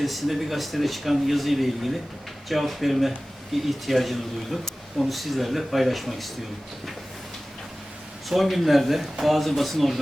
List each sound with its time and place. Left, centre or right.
0.0 s speech: centre
8.3 s speech: centre